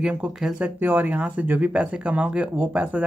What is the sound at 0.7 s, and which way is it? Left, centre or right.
Speech, right.